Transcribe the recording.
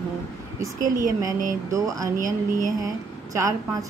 हूँ। इसके लिए मैंने 2 अनियन लिए हैं, 4-5।